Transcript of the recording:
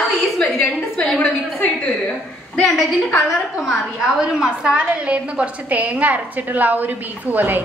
ഈ സ്മെൽ, രണ്ട് സ്മെല്ലും കൂടെ മിക്സ് ആയിട്ട് വരിക. ഇത് കണ്ടോ, ഇതിന്റെ കളർ ഇപ്പൊ മാറി. ആ ഒരു മസാല ഉള്ളായിരുന്നു കുറച്ച് തേങ്ങ അരച്ചിട്ടുള്ള ആ ഒരു ബീഫ് പോലെ.